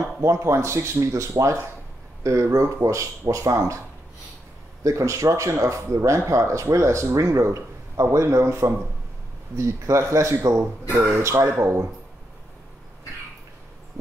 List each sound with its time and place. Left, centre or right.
0.2 s speech: right
4.8 s speech: right